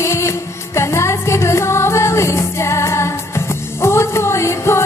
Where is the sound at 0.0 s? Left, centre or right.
Left.